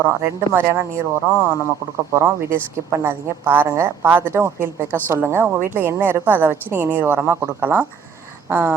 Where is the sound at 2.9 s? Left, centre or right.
Right.